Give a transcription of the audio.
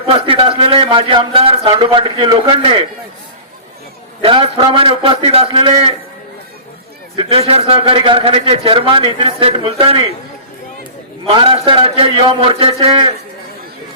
उपस्थित असलेले माजी आमदार सांडू पाटीलजी लोखंडे, त्याचप्रमाणे उपस्थित असलेले सिद्धेश्वर सहकारी कारखान्याचे चेअरमन इद्रिस सेठ मुलतानी, महाराष्ट्र राज्य युवा मोर्चाचे.